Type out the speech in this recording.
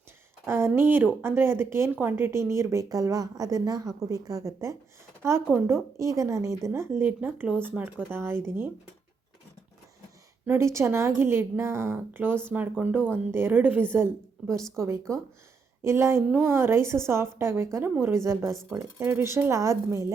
ನೀರು ಅಂದರೆ ಅದಕ್ಕೇನು ಕ್ವಾಂಟಿಟಿ ನೀರು ಬೇಕಲ್ವಾ, ಅದನ್ನು ಹಾಕೋಬೇಕಾಗತ್ತೆ. ಹಾಕ್ಕೊಂಡು ಈಗ ನಾನು ಇದನ್ನು ಲಿಡ್ನ ಕ್ಲೋಸ್ ಮಾಡ್ಕೋತಾ ಇದ್ದೀನಿ. ನೋಡಿ, ಚೆನ್ನಾಗಿ ಲಿಡ್ನ ಕ್ಲೋಸ್ ಮಾಡಿಕೊಂಡು ಒಂದೆರಡು ವಿಸಲ್ ಬರ್ಸ್ಕೋಬೇಕು. ಇಲ್ಲ ಇನ್ನೂ ರೈಸು ಸಾಫ್ಟ್ ಆಗಬೇಕಂದ್ರೆ 3 ವಿಸಲ್ ಬರ್ಸ್ಕೊಳ್ಳಿ. 2 ವಿಷಲ್ ಆದಮೇಲೆ.